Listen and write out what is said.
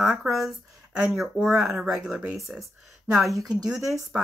Chakras and your aura on a regular basis. Now, you can do this by